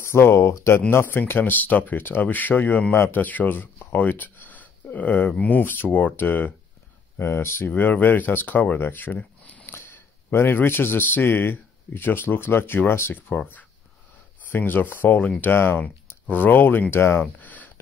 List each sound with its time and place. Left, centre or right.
0.0 s speech: left
7.2 s speech: left
9.7 s a man's voice: left
14.5 s speech: left
15.5 s speech: left
17.2 s a sound: left